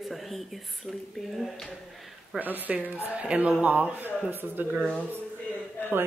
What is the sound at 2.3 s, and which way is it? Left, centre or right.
Speech, right.